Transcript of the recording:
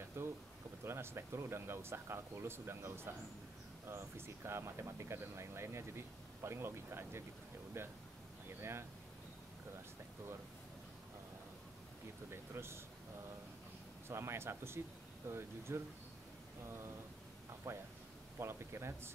Tuh kebetulan arsitektur udah nggak usah kalkulus, udah nggak usah fisika, matematika dan lain-lainnya, jadi paling logika aja gitu. Ya udah, akhirnya ke arsitektur gitu deh. Terus selama S1 sih jujur apa ya, pola pikirnya.